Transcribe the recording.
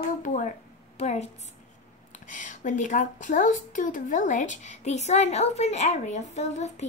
Birds. When they got close to the village, they saw an open area filled with people.